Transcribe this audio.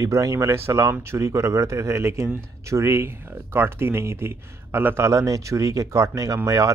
इब्राहीम अलैहिस्सलाम छुरी को रगड़ते थे लेकिन छुरी काटती नहीं थी। अल्लाह ताला ने छुरी के काटने का मयार।